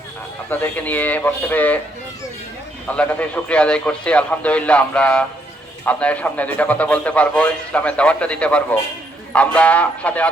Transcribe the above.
আপনাদেরকে নিয়ে বসতে পেরে আল্লাহর কাছে শুকরিয়া আদায় করছি। আলহামদুলিল্লাহ, আমরা আপনাদের সামনে দুইটা কথা বলতে পারবো, ইসলামের দাওয়াতটা দিতে পারবো। আমরা সাথে।